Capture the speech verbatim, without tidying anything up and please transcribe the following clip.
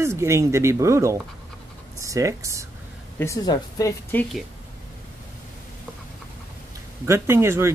Is getting to be brutal. Six. This is our fifth ticket. Good thing is we're